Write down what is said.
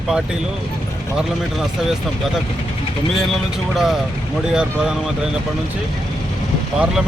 పార్టీలు పార్లమెంటును అస్తవ్యస్తం గత 9 ఏళ్ల నుంచి కూడా మోడీ గారు ప్రధానమంత్రి అయినప్పటి నుంచి పార్లమెంట్.